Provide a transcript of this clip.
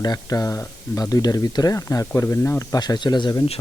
একটা বা দুইটার ভিতরে আপনারা করবেন না, ওর বাসায় চলে যাবেন।